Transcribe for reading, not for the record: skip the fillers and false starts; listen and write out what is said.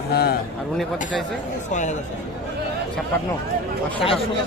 হ্যাঁ। আর উনি কত চাইছে? 6000। 56, 500 টাকা।